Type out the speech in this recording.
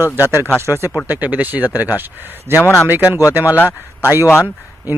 জাতের ঘাস রয়েছে, প্রত্যেকটা বিদেশি জাতের ঘাস, যেমন আমেরিকান, গুয়াতেমালা, তাইওয়ান,